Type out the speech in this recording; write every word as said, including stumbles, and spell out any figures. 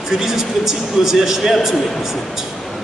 Für dieses Prinzip nur sehr schwer zugänglich sind.